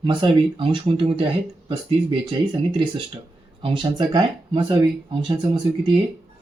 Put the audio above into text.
मसावी अंश कोणते कोणते आहेत? 35, 42 आणि 63. अंशांचा काय? मसावी. अंशांचा मसावी किती आहे?